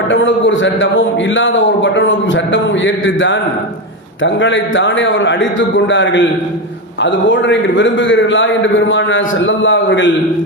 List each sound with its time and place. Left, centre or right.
0.1 s a man's voice: left